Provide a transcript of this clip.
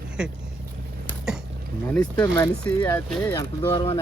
మనిషితో మనిషి అయితే ఎంత దూరం అని.